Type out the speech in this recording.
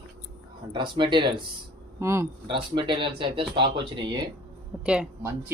Dress materials. Dress materials అయితే stock వచ్చినాయి. మంచి.